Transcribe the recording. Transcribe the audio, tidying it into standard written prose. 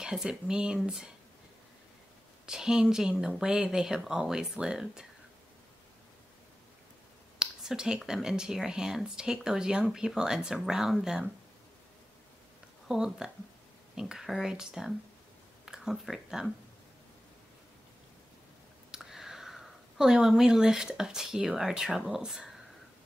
Because it means changing the way they have always lived. So take them into your hands. Take those young people and surround them. Hold them. Encourage them. Comfort them. Holy One, we lift up to you our troubles.